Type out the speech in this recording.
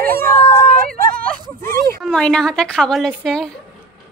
মইনাহঁতে খাব লৈছে।